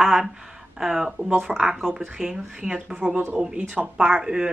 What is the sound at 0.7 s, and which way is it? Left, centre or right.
Speech, centre.